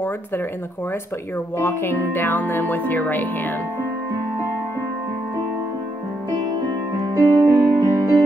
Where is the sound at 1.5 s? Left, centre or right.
Left.